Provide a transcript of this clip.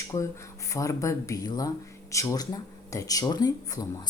Фарба біла, чорна та чорний фломастер.